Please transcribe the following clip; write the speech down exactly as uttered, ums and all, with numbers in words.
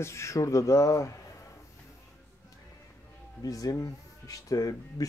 Şurada da bizim işte bir